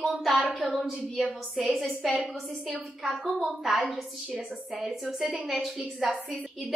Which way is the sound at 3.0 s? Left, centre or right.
Centre.